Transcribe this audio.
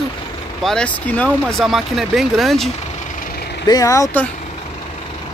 Parece que não, mas a máquina é bem grande, bem alta.